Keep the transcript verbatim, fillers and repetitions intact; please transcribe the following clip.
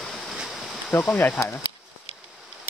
เจอกล้องใหญ่ถ่ายไหม?